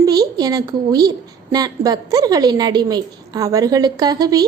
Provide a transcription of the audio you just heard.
அன்பே எனக்கு உயிர். நான் பக்தர்களின் அடிமை. அவர்களுக்காகவே.